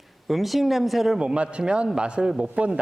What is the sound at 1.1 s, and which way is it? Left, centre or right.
A man's voice, right.